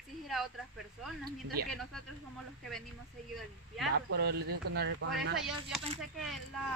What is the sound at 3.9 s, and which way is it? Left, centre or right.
Speech, right.